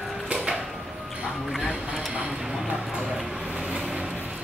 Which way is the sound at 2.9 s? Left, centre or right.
Centre.